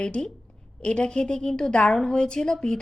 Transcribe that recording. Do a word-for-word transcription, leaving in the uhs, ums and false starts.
Ready. এটা খেতে কিন্তু দারুণ হয়েছিল।